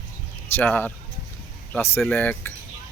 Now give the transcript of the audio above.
4, Rasel 1।